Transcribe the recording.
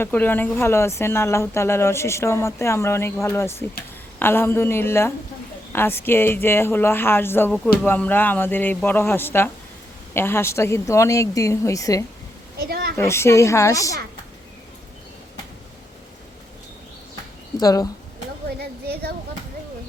করি অনেক ভালো আছেন। আল্লাহ তাআলার অশেষ রহমতে আমরা অনেক ভালো আছি, আলহামদুলিল্লাহ। আজকে এই যে হলো হাঁস জব করব আমরা, আমাদের এই বড় হাঁসটা। এই হাঁসটা কিন্তু অনেক দিন হয়েছে, তো সেই হাঁস ধরো।